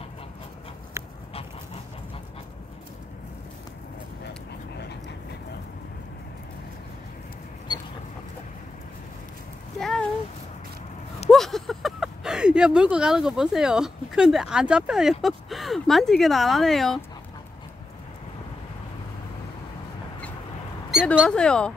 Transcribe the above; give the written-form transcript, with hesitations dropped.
와, 얘 물고 가는 거 보세요. 근데 안 잡혀요. 만지기는 안 하네요. 얘도 왔어요.